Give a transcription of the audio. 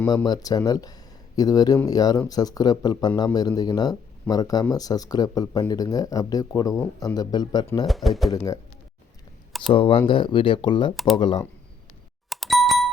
MMR channel இதுவரையும் யாரும் subscribe பண்ணாமல் இருந்தீங்கன்னா மறக்காமல் சப்ஸ்கிரைப் பண்ணிவிடுங்க. அப்படியே கூடவும் அந்த பெல் பட்டனை அழுத்திடுங்க. ஸோ வாங்க வீடியோக்குள்ளே போகலாம்.